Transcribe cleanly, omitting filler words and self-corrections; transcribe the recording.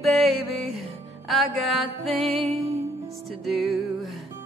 Baby, I got things to do.